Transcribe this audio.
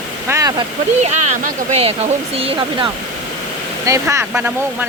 มาผัดพอดีมาก็แว่เข้าโฮงสีเขาพี่น้อง ในภาคบ้านนาโมงมา